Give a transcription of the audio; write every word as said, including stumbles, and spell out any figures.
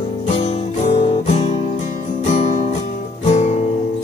(no speech)